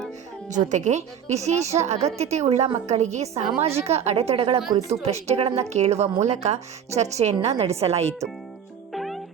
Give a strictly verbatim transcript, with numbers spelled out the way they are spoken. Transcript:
ಜೊತೆಗೆ ವಿಶೇಷ ಅಗತ್ಯತೆ ಉಳ್ಳ ಮಕ್ಕಳಿಗೆ ಸಾಮಾಜಿಕ ಅಡೆತಡೆಗಳ ಕುರಿತು ಪ್ರಶ್ನೆಗಳನ್ನು ಕೇಳುವ ಮೂಲಕ ಚರ್ಚೆಯನ್ನ ನಡೆಸಲಾಯಿತು.